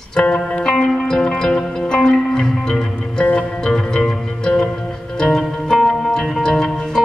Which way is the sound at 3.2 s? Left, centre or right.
Left.